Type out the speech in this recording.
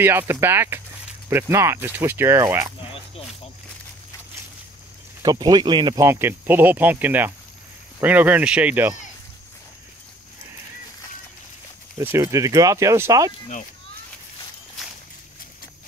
Out the back, but if not, just twist your arrow out. No, it's still in the pumpkin. Completely in the pumpkin. Pull the whole pumpkin down. Bring it over here in the shade though. Let's see, did it go out the other side? No.